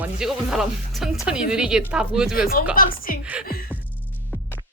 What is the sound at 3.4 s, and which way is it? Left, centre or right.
Music, left.